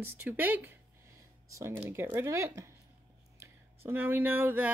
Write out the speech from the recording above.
It's too big, so I'm going to get rid of it. So now we know that.